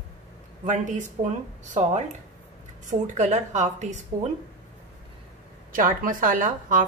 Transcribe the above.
1 teaspoon salt, food colour half teaspoon, chaat masala half.